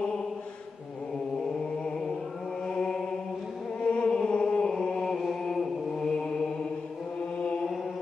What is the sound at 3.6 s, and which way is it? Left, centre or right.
Chant, left.